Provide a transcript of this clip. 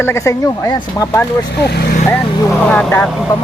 Talaga sa inyo. Ayan, sa mga followers ko. Ayan, yung mga dating.